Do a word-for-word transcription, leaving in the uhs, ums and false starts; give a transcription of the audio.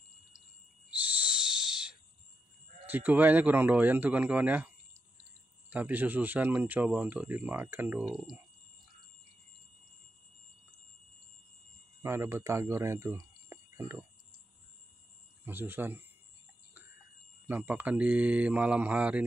Ciko kayaknya kurang doyan tuh kawan-kawan ya. Tapi Sususan mencoba untuk dimakan tuh. Ada batagornya tuh. Kan tuh. Mas Susan. Nampakkan di malam hari.